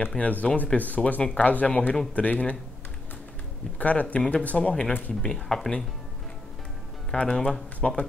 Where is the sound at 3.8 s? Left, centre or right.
Left.